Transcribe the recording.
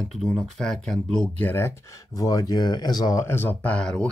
Tudónak felkent bloggerek, vagy ez a páros.